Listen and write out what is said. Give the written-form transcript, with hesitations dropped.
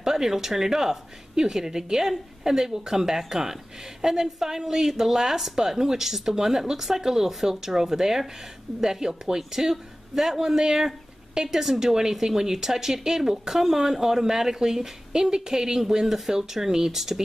Button, it'll turn it off. You hit it again and they will come back on. And then finally, the last button, which is the one that looks like a little filter over there that he'll point to, that one there, it doesn't do anything when you touch it. It will come on automatically, indicating when the filter needs to be.